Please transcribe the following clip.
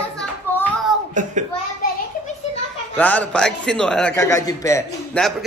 Eu sou bom. Foi a Berê que me ensinou a cagar. Claro, o pai que ensinou ela a cagar de pé. Não é porque